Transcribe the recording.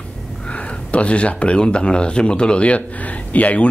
Todas esas preguntas nos las hacemos todos los días y algunas.